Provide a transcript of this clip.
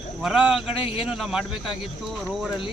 ಹೊರಗಡೆ ಏನು ನಾವು ಮಾಡಬೇಕಾಗಿತ್ತು ರೋವರಲ್ಲಿ.